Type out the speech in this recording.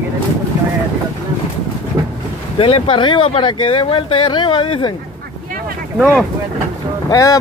Dele para arriba para que dé vuelta ahí arriba, dicen. No. Vaya.